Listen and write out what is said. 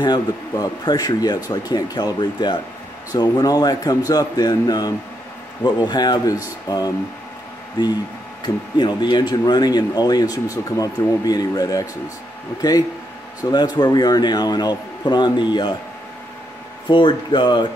Have the pressure yet, so I can't calibrate that. So when all that comes up, then what we'll have is the engine running, and all the instruments will come up. There won't be any red X's. Okay, so that's where we are now, and I'll put on the forward.